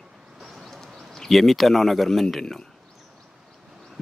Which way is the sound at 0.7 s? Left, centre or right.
Centre.